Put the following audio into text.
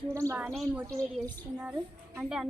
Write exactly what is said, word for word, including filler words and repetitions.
కూడా బాగానే మోటివేట్ చేస్తున్నారు. అంటే.